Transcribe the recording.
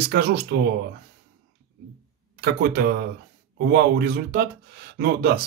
Скажу, что какой-то вау результат, но да,